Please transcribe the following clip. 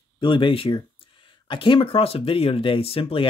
Billy Baisch here. I came across a video today simply